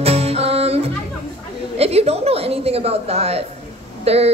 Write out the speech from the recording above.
If you don't know anything about that, there